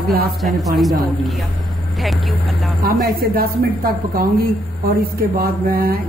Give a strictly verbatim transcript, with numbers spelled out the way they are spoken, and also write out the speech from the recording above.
गिलास मैंने पानी डाल दिया। Thank you, अल्लाह। अब मैं इसे दस मिनट तक पकाऊंगी और इसके बाद मैं।